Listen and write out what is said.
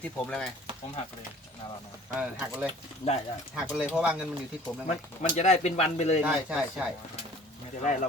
ที่ผมแล้วไง ผมหักเลยนาเรานอน เออหักไปเลย ได้ได้ หักไปเลยเพราะว่าเงินมันอยู่ที่ผมแล้วไง มันจะได้เป็นวันไปเลย ใช่ใช่ใช่ มันจะได้เรา